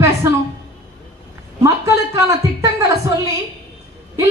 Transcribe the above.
பேசணும்? மக்களுக்கான திட்டங்களை சொல்லி.